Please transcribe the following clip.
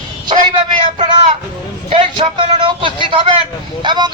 সেইভাবে আপনারা এই সম্মেলনে উপস্থিত হবেন এবং।